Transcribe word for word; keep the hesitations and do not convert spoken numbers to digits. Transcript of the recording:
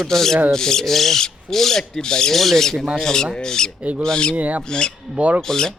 দেখা যাচ্ছে। Full active ভাই, ফুল অ্যাক্টিভ মাশাআল্লাহ। এইগুলা নিয়ে আপনি বড় করলে।